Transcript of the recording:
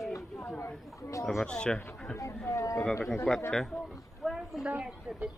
Zobaczcie, na taką kładkę.